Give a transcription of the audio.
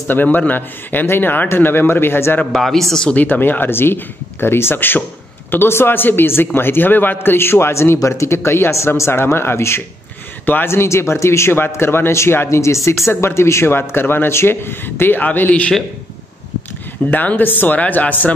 નવેમ્બરના, એમ થઈને 8 નવેમ્બર 2022 સુધી તમે અરજી કરી શકશો. તો દોસ્તો, આ છે બેઝિક માહિતી. હવે વાત કરીશું આજની ભરતી કે કઈ આશ્રમ શાળામાં આવી છે. તો આજની જે ભરતી વિશે વાત કરવાના છીએ, આજની જે શિક્ષક ભરતી વિશે વાત કરવાના છીએ, તે આવેલી છે ડાંગ સ્વરાજ આશ્રમ.